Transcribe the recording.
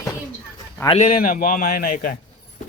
आलेले ना, बॉम्ब आहे ना, काय.